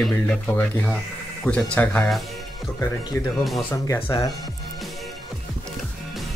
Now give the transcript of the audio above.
Buildup होगा कि हाँ कुछ अच्छा खाया। तो करेंटली देखो मौसम कैसा है।